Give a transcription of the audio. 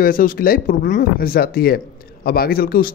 वजह से उसकी लाइफ प्रॉब्लम में फंस जाती है। अब आगे चल के उस